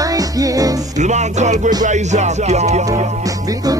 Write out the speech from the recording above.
Yes. The man called Gregory Isaac, yeah. Because